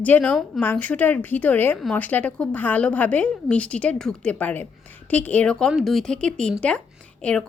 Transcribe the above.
যেন মাংসটার ভিতরে মশলাটা খুব ভালোভাবে মিষ্টিটা ঢুকতে পারে। ঠিক এরকম 2 থেকে 3টা এরকম।